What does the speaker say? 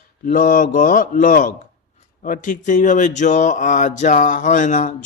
ল গ লগ। আবার ঠিক সেইভাবে জ আ যা হয় না।